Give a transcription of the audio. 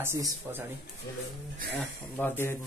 आशिष पछाडि। ल।